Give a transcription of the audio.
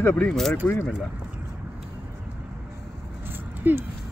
பிடிங்க, வேறு کوئی نہیں مل رہا۔